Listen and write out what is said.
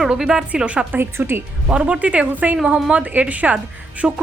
রবিবার ছিল সাপ্তাহিক ছুটি। পরবর্তীতে হুসেইন মোহাম্মদ এরশাদ শুক্র।